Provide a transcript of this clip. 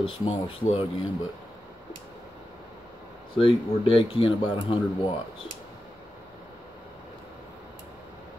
A smaller slug in, but see, we're dead keying about 100 watts.